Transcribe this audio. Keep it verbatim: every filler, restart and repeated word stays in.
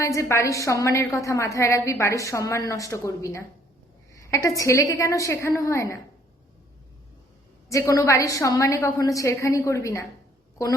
যে বাড়ির সম্মানের কথা মাথায় রাখবি, বাড়ির সম্মান নষ্ট করবি না। একটা ছেলেকে কেন শেখানো হয় না যে কোনো বাড়ির সম্মানে কখনো ছেড়খানি করবি না? কোনো।